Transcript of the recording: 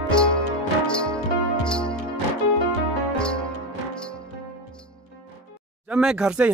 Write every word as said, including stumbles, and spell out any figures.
जब मैं घर से।